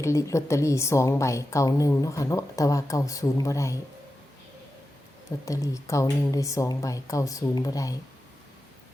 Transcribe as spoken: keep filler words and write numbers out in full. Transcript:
ลอตเตอรี่สองใบเก้าหนึ่งเนาะค่ะเนาะแต่ว่าเก้าศูนย์บ่ได้ ลอตเตอรี่เก้าหนึ่งได้สองใบเก้าศูนย์บ่ได้